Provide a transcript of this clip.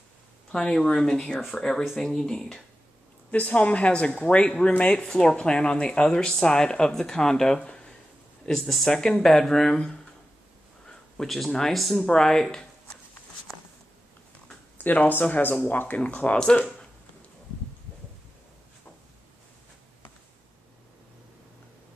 Plenty of room in here for everything you need. This home has a great roommate floor plan. On the other side of the condo is the second bedroom, which is nice and bright. It also has a walk-in closet.